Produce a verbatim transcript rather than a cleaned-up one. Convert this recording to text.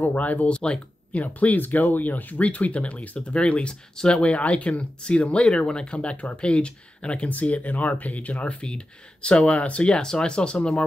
Rivals, like, you know, please go, you know, retweet them at least, at the very least, so that way I can see them later when I come back to our page and I can see it in our page, in our feed. So, uh, so yeah, so I saw some of the Marvel